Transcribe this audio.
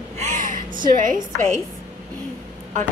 Sheree Space on